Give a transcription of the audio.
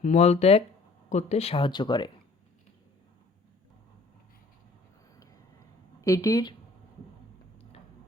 মলত্যাগ করতে সাহায্য করে। এটির